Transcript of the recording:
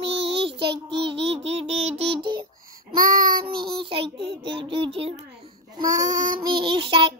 Shark do do do do do do. Mommy shark do do do do. Mommy shark.